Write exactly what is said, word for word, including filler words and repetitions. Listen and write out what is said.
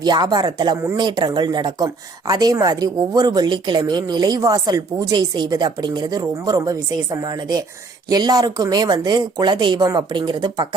வியாபாரத்தில் முன்னேற்றங்கள் நடக்கும். அதே மாதிரி ஒவ்வொரு வெள்ளிக்கிழமையும் நிலைவாசல் பூஜை செய்வது அப்படிங்கிறது ரொம்ப ரொம்ப விசேஷமானது. எல்லாருக்குமே வந்து குலதெய்வம் அப்படிங்கிறது பக்க.